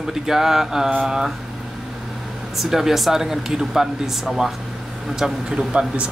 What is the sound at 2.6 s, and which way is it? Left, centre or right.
Speech, centre.